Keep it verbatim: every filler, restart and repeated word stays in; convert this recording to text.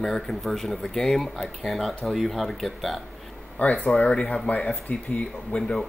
American version of the game. I cannot tell you how to get that. All right, so I already have my F T P window.